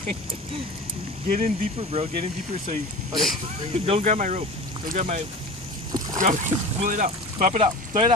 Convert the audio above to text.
Get in deeper, bro. Get in deeper so you don't grab my rope. Don't grab my. Grab, pull it out. Pop it out. Throw it out.